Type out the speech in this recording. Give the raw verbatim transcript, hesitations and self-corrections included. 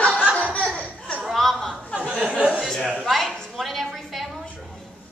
Drama. There's- Yeah. Right? There's one in every family. Sure.